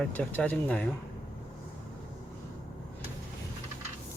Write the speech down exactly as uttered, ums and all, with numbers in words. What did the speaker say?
살짝 짜증나요.